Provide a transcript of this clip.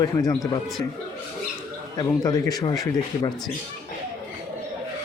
এখানে জানতে পারছি এবং তাদেরকে সরাসরি দেখতে পাচ্ছি।